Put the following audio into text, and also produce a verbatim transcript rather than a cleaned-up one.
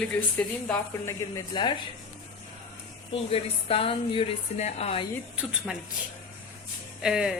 Göstereyim, daha fırına girmediler. Bulgaristan yöresine ait tutmanik. Ee,